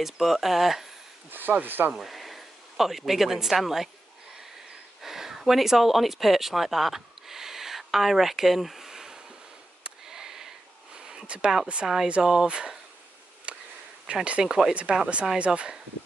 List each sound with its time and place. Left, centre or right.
0.0 s speech: centre
1.3 s speech: right
2.0 s speech: centre
5.0 s speech: centre
9.8 s a sound: centre
11.0 s speech: centre
13.5 s a sound: centre
14.1 s speech: right
14.4 s speech: centre
14.7 s speech: centre